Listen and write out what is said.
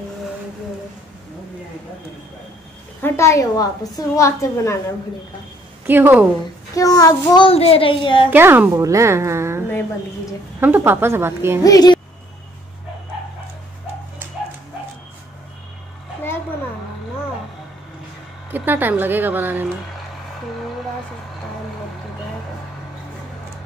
हटाइए वापस, शुरुआत से बनाना पड़ेगा। क्यों? क्यों आप बोल दे रही है? क्या हम बोले हैं? नहीं, बंद कीजिए। हम तो पापा से बात किए हैं। फ्लैग बनाना ना। कितना टाइम लगेगा बनाने में? थोड़ा सा टाइम लग जाएगा।